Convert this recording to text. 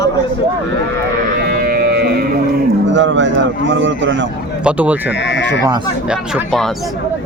ধরো ভাই, ধরো, তোমার গরু তোলে নাও। কত বলছেন? 105। 105।